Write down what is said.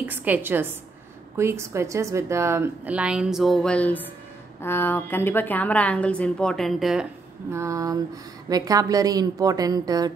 Quick sketches with lines, ovals. கண்டிப்பாக camera angles important, vocabulary important.